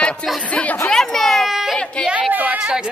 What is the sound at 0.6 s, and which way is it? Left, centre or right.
Chatter, left.